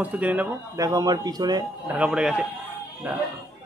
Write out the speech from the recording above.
সমস্ত জেনে নেবো। দেখো আমার পিছনে ঢাকা পড়ে গেছে।